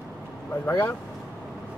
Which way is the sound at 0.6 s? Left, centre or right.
Left.